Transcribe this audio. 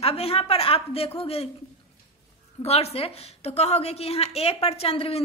अब यहाँ पर आप देखोगे गौर से तो कहोगे कि यहाँ ए पर चंद्रबिंदु।